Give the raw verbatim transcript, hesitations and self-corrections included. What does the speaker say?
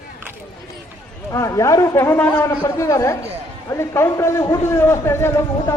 ಹಾ, ಯಾರು ಬಹುಮಾನವನ್ನು ಪಡೆದಿದ್ದಾರೆ, ಅಲ್ಲಿ ಕೌಂಟ್ರಲ್ಲಿ ಊಟದ ವ್ಯವಸ್ಥೆ ಇದೆ, ಅಲ್ಲಿ ಹೋಗಿ ಊಟ.